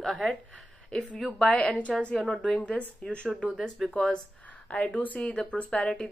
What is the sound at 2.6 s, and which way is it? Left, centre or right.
A woman's voice, left.